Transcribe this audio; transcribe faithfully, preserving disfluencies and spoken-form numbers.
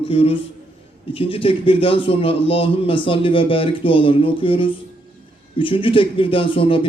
Okuyoruz. İkinci tekbirden sonra Allahümme salli ve barik dualarını okuyoruz. Üçüncü tekbirden sonra.